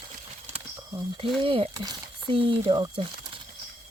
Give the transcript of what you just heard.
ของแท้ สี่ดอกจ้ะ